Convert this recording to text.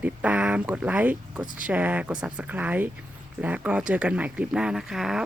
ติดตามกดไลค์กดแชร์ กด Subscribe และก็เจอกันใหม่คลิปหน้านะคะ